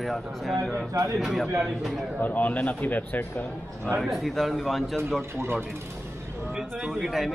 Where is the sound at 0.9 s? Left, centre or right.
Right.